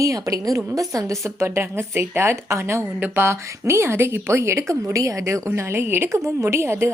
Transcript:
அப்படின்னு ரொம்ப சந்தோஷப்படுறாங்க சித்தார்த். ஆனா ஒன்றுப்பா, நீ அதை இப்போ எடுக்க முடியாது, உன்னால எடுக்கவும் முடியாது.